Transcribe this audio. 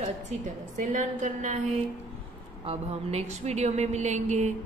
अच्छी तरह से लर्न करना है। अब हम नेक्स्ट वीडियो में मिलेंगे।